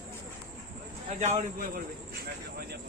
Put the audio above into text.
যাওয়ার করবে।